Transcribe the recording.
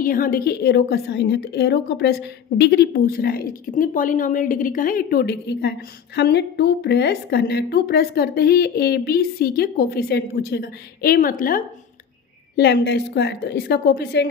यहाँ देखिए एरो का साइन है, तो एरो का प्रेस डिग्री पूछ रहा है कितनी पॉलिनॉमियल डिग्री का है, ये 2 डिग्री का है। हमने 2 प्रेस करना है। 2 प्रेस करते ही ये A B C के कोफिशिएंट पूछेगा। ए मतलब लैम्डा स्क्वायर, तो इसका कोफिशिएंट।